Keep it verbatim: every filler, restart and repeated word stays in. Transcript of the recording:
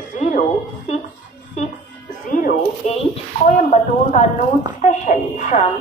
Zero six six zero eight Coimbatore Kannur special from.